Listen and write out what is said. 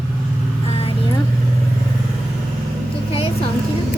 เดี๋ยว จะใช้สองชิ้น